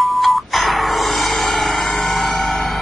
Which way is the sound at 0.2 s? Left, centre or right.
Centre.